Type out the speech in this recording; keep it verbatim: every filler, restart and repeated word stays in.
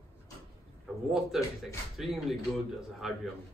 And water is extremely good as a hydrogen.